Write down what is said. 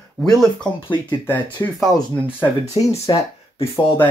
will have completed their 2017 set before their